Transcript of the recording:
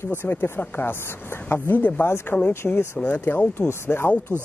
Que você vai ter fracasso. A vida é basicamente isso, né? Tem altos, né? Altos.